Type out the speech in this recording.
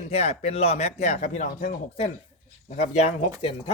แท้เป็นล้อแม็กแท้ครับพี่น้องทั้ง6เส้นนะครับยาง6เส้น